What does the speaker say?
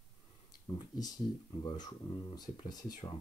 Donc ici, on s'est placé sur un